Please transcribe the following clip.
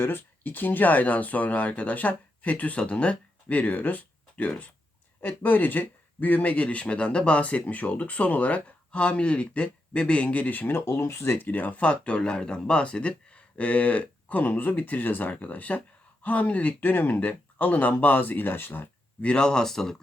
İkinci aydan sonra arkadaşlar fetüs adını veriyoruz diyoruz. Evet, böylece büyüme gelişmeden de bahsetmiş olduk. Son olarak hamilelikte bebeğin gelişimini olumsuz etkileyen faktörlerden bahsedip konumuzu bitireceğiz arkadaşlar. Hamilelik döneminde alınan bazı ilaçlar, viral hastalıklar,